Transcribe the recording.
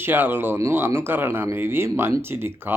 విషయాల్లోనూ అనుకరణ అనేది మంచిది కాదు.